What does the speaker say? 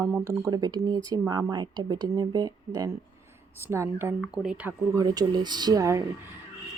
মতন করে বেটে নিয়েছি, মা মায়েরটা বেটে নেবে। দেন স্নান টান করে ঠাকুর ঘরে চলে এসেছি। আর।